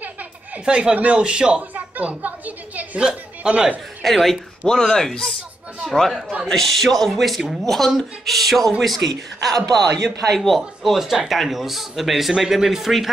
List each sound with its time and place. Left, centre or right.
0.7 s speech: centre
2.0 s a woman's voice: right
3.0 s a woman's voice: centre
4.0 s a man's voice: centre